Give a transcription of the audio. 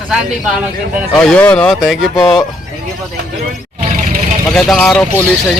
Sa Sunday, baka magtinda na Oh, yun, oh. Thank you po. Thank you po, thank you. Magandang araw po ulit sa inyo.